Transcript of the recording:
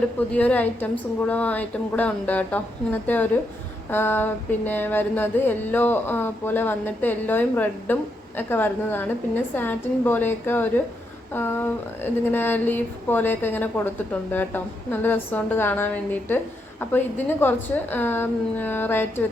ഒരു പുതിയൊരു ഐറ്റം കൂടെ ഉണ്ട് കേട്ടോ. ഇങ്ങനത്തെ ഒരു പിന്നെ വരുന്നത് യെല്ലോ പോലെ വന്നിട്ട് യെല്ലോയും റെഡും ഒക്കെ വരുന്നതാണ്. പിന്നെ സാറ്റിൻ പോലെയൊക്കെ ഒരു ഇതിങ്ങനെ ലീഫ് പോലെയൊക്കെ ഇങ്ങനെ കൊടുത്തിട്ടുണ്ട് കേട്ടോ. നല്ല രസമുണ്ട് കാണാൻ വേണ്ടിയിട്ട്. അപ്പോൾ ഇതിന് കുറച്ച് റേറ്റ്.